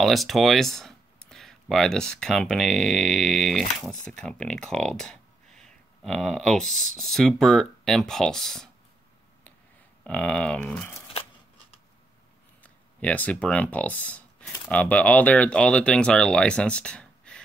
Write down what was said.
Toys by this company. What's the company called? Oh, Super Impulse. Yeah, Super Impulse. But all the things are licensed.